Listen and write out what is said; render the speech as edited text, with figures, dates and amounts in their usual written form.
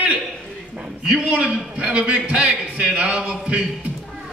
It. You wanted to have a big tag that said, I'm a peep.